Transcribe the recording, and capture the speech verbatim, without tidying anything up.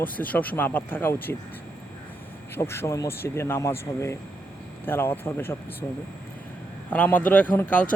মসজিদ সবসময় আবাদ থাকা উচিত। সবসময় মসজিদে নামাজ হবে, তেলাওয়াত হবে, সব কিছু হবে। আর আমাদেরও এখন কালচার।